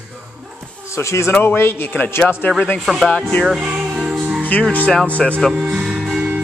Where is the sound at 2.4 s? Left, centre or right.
Left.